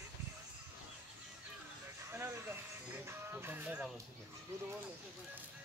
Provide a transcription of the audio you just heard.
প্রথমটাই ভালো ছিল।